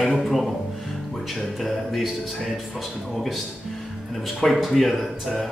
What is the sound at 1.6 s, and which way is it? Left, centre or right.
Speech, centre.